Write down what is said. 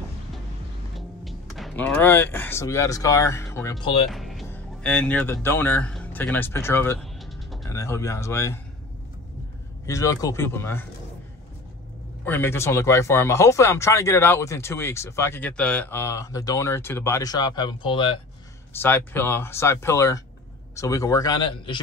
All right, so we got his car. We're gonna pull it in near the donor, take a nice picture of it, and then he'll be on his way. He's real cool people, man. We're gonna make this one look right for him. Hopefully, I'm trying to get it out within 2 weeks. If I could get the donor to the body shop, have him pull that side pillar so we can work on it. It should